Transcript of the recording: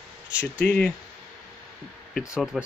4 500.